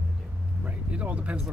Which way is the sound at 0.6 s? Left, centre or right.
Centre.